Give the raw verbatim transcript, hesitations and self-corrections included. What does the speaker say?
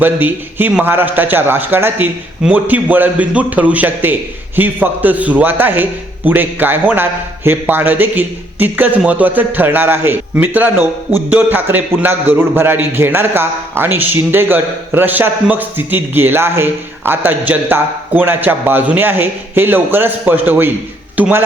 बंदी ही महाराष्ट्राच्या राजकारणातील मोठी वळणबिंदू ठरू शकते. ही फक्त सुरुवात आहे. पुढे काय होणार हे पाहणं देखील तितकंच महत्त्वाचं ठरणार आहे. मित्रांनो, उद्धव ठाकरे पुन्हा गरुड भरारी घेणार का आणि शिंदे गट रक्षात्मक स्थितीत गेला आहे? आता जनता कोणाच्या बाजूने आहे हे लवकरच स्पष्ट होईल. तुम्हाला.